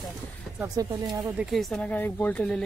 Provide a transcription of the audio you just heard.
सबसे पहले यहाँ पर देखिए इस तरह का एक बोल्ट ले।